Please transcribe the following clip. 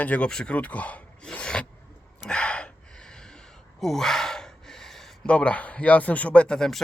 Będzie go przykrótko. Uff. Dobra, ja sobie już obetnę ten.